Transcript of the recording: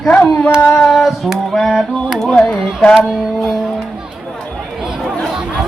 คำว่าสู้มาด้วยกัน